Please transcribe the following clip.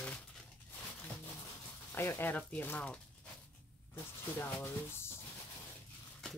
I gotta add up the amount. That's $2.